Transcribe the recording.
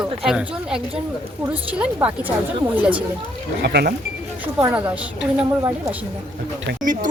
একজন পুরুষ ছিলেন, বাকি চারজন মহিলা ছিলেন। আপনার নাম? সুপর্ণা দাস, 20 নম্বর ওয়ার্ডের বাসিন্দা। Thank.